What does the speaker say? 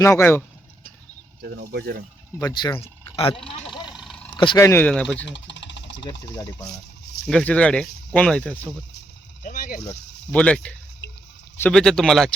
नाव काय हो? त्याचं नाव बजरंग. बजरंग. आज कसं काय नियोजन आहे बजरंग? आमची घरचीच गाडी पळणार. घरचीच गाडी आहे. कोण आहे त्यासोबत? बुलट. बुलेट. शुभेच्छा तुम्हाला.